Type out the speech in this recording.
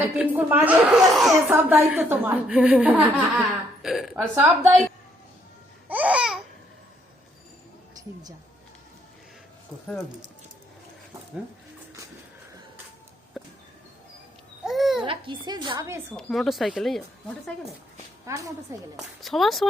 পিঙ্কুর মা যেহেতু এসছে, সব দায়িত্ব তোমার, আর সব দায়িত্ব। ঠিক যা। কোথায় যাবি? হ্যাঁ, ওরা কিসে যাবে সব? মোটর সাইকেলে যাবে। মোটর সাইকেলে? কার মোটর সাইকেলে? সবার।